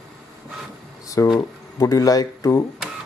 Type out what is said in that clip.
So would you like to